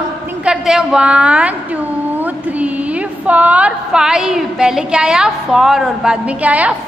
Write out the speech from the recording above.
Counting करते हैं 1 2 3 4 5। पहले क्या आया? 4 और बाद में क्या आया?